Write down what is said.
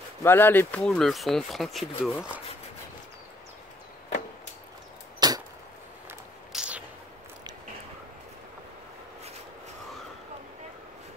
Bah là, les poules sont tranquilles dehors.